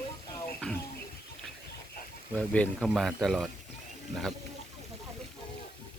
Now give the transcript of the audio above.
แวะเวียนเข้ามาตลอด นะครับ